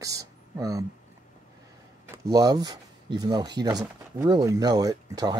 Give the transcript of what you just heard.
love, even though he doesn't really know it until